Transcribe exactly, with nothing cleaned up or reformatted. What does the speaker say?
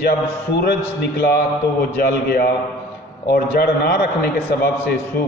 जब सूरज निकला तो वो जल गया और जड़ ना रखने के सबब से सूख।